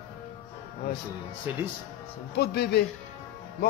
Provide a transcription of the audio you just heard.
Ouais, C'est lisse. C'est une peau de bébé.